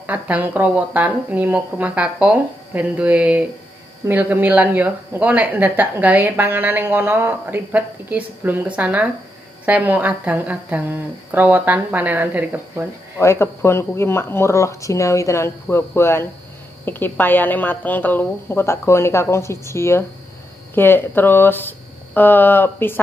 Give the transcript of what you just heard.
Adang krowotan, ini mau ke rumah kakung ben duwe mil kemilan yo. Engko nek ndadak gawe panganan ning kono ribet. Iki sebelum ke sana saya mau adang-adang krowotan panenan dari kebun. Pokoke kebonku ki makmur loh jinawi tenan buah-buahan. Iki payane mateng telu, engko tak gawani kakung siji ya. Ge terus pisang.